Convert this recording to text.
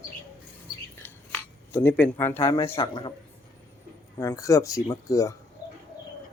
ตัวนี้เป็นพานท้ายไม้สักนะครับ งานเคลือบสีมะเกลือ